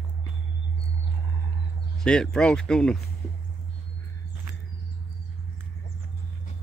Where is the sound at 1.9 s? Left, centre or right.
Centre.